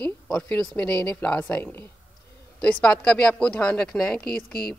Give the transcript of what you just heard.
और फिर उसमें नए नए फ्लावर्स आएंगे। तो इस बात का भी आपको ध्यान रखना है कि इसकी